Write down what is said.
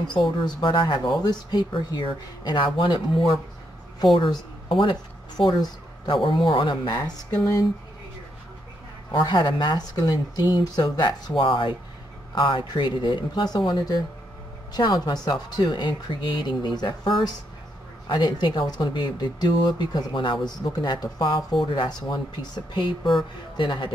Folders, but I have all this paper here and I wanted more folders. I wanted folders that were more on a masculine or had a masculine theme, so that's why I created it. And plus I wanted to challenge myself too in creating these. At first I didn't think I was going to be able to do it because when I was looking at the file folder, that's one piece of paper. Then I had to